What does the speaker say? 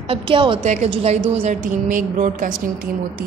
अब क्या होता है कि जुलाई 2003 में एक ब्रॉडकास्टिंग टीम होती।